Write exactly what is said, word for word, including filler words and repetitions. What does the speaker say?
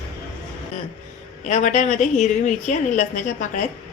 या वाट्यांमध्ये हिरवी मिरची आणि लसणाच्या पाकळ्या आहेत.